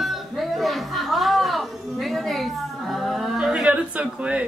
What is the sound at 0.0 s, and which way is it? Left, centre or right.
Music, centre.